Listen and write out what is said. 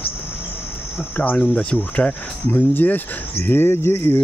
आनंदाची गोष्ट आहे. म्हणजेच हे जे.